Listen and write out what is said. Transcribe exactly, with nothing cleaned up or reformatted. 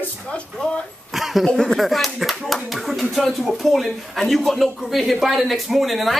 That's right. Or would you find me applauding, will quickly turn to appalling, and you got no career here by the next morning, and I